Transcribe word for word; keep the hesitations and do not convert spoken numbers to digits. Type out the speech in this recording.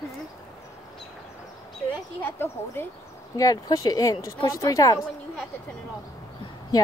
Do you actually have to hold it? You gotta push it in. Just push it three No, I'm talking about times. when you have to turn it off.